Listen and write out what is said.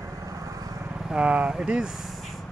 It is.